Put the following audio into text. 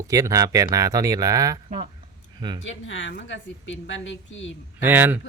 75 85เท่านี้ล่ะ เนาะ อืม 75มันก็สิเป็นบ้านเลขที่ แม่น